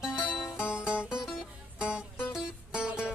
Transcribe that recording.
(no speech)